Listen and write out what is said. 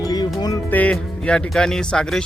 दिल्लीहून ते या ठिकाणी.